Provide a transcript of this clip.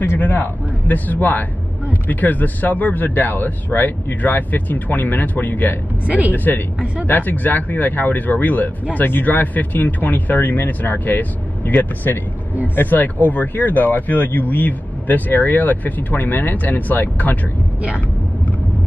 Figured it out. What? This is why. What? Because the suburbs of Dallas, right? You drive 15, 20 minutes, what do you get? City. The city. I said that. That's exactly like how it is where we live. Yes. It's like you drive 15, 20, 30 minutes in our case, you get the city. Yes. It's like over here though, I feel like you leave this area like 15, 20 minutes and it's like country. Yeah.